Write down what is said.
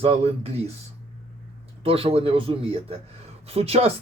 За ленд-ліз. То, що ви не розумієте. В сучасній